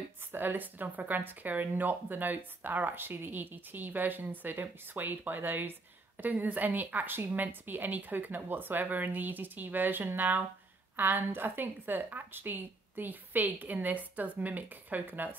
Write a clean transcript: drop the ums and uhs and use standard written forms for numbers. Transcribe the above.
Notes that are listed on Fragrantica are not the notes that are actually the EDT version, so don't be swayed by those. I don't think there's any actually meant to be any coconut whatsoever in the EDT version now. And I think that actually the fig in this does mimic coconut.